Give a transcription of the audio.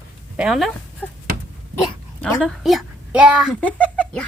ไปเอาแล้ว เอาแล้ว Yeah.